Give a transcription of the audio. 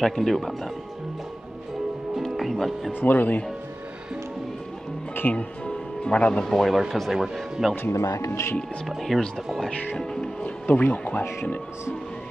I can do about that. But it's literally came right out of the boiler because they were melting the mac and cheese. But here's the question. The real question is,